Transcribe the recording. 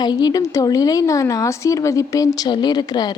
கையிடும் தொழிலை நான் ஆசீர்வதிப்பேன் சொல்லியிருக்கிறாரு.